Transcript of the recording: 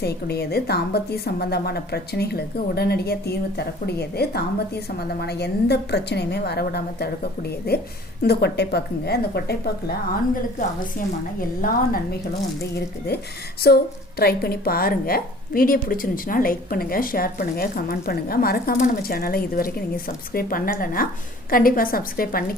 செய்யக்கூடியது. தாம்பத்திய சம்பந்தமான பிரச்சனைகளுக்கு உடனடியாக தீர்வு தரக்கூடியது. தாம்பத்திய சம்பந்தமான எந்த பிரச்சனையுமே வரவிடாமல் தடுக்கக்கூடியது இந்த கொட்டைப்பாக்குங்க. இந்த கொட்டைப்பாக்கில் ஆண்களுக்கு அவசியமான எல்லா நன்மைகளும் வந்து இருக்குது. ஸோ ட்ரை பண்ணி பாருங்கள். வீடியோ பிடிச்சிருந்துச்சுன்னா லைக் பண்ணுங்கள், ஷேர் பண்ணுங்கள், கமெண்ட் பண்ணுங்கள். மறக்காமல் நம்ம சேனலை இது வரைக்கும் நீங்கள் சப்ஸ்கிரைப் பண்ணலைன்னா கண்டிப்பாக சப்ஸ்கிரைப் பண்ணி.